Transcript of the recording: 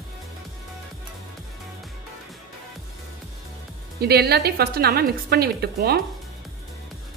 இது எல்லாத்தையும் ஃபஸ்ட்டு நம்ம மிக்ஸ் பண்ணி விட்டுக்குவோம்.